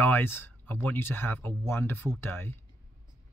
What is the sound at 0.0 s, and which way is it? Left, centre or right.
Speech, left.